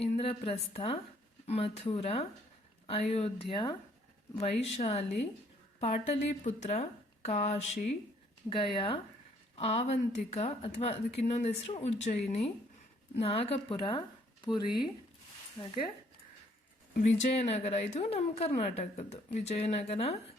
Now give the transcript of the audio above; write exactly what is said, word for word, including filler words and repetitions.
ಇಂದ್ರಪ್ರಸ್ಥ, ಮಥುರಾ, ಅಯೋಧ್ಯ, ವೈಶಾಲಿ, ಪಾಟಲಿಪುತ್ರ, ಕಾಶಿ, ಗಯಾ, ಆವಂತಿಕ ಅಥವಾ ಅದಕ್ಕೆ ಇನ್ನೊಂದು ಹೆಸರು ಉಜ್ಜಯಿನಿ, ನಾಗಪುರ, ಪುರಿ, ಹಾಗೆ ವಿಜಯನಗರ. ಇದು ನಮ್ಮ ಕರ್ನಾಟಕದ್ದು ವಿಜಯನಗರ.